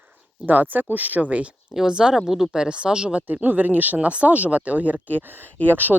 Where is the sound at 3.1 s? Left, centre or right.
Right.